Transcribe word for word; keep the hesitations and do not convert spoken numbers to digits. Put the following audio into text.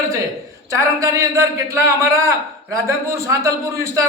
છે. ચારણકાની અંદર કેટલા અમારા રાધનપુર, સાંતલપુર વિસ્તાર.